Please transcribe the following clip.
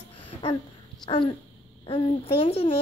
Fancy.